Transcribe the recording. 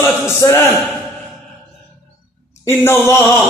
والسلام: إن الله.